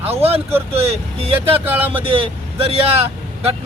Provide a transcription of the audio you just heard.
आव्हान करतोय की येत्या काळामध्ये जर या घटना.